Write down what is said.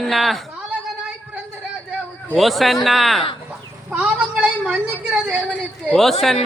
பாலகனாய் பிறந்த ராஜாவுக்கு ஓசன்னா. பாவங்களை மன்னிக்கிற தேவனுக்கு ஓசன்னா.